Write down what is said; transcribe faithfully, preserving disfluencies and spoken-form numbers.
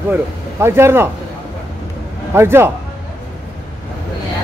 വരും. കഴിച്ചായിരുന്നോ? കഴിച്ചോ?